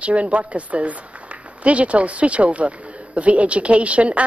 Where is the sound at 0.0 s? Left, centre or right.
Right.